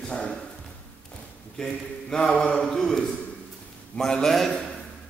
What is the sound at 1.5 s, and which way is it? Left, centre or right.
A man's voice, centre.